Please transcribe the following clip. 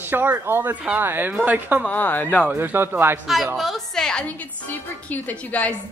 Shart all the time. Like, come on. No, there's no laxatives at all. I will say, I think it's super cute that you guys